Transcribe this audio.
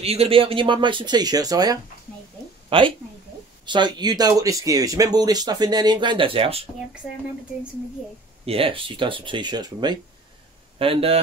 Are you going to be helping your mum make some T-shirts, are you? Maybe. Eh? Maybe. So you know what this gear is. You remember all this stuff in Nanny and Grandad's house? Yeah, because I remember doing some with you. Yes, you've done some T-shirts with me. And